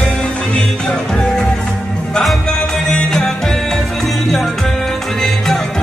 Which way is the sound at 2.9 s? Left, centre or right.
Centre.